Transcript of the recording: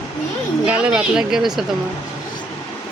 গালে ভাত লাগিয়ে রয়েছে তোমার।